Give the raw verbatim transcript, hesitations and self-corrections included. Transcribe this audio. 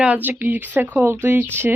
Birazcık yüksek olduğu için.